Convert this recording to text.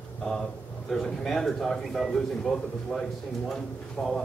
There's a commander talking about losing both of his legs, seeing one fall